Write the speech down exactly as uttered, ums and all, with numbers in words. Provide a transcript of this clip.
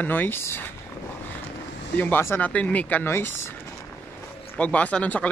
Noise. Yung basa natin, Mecanoise. Pagbasa nun sa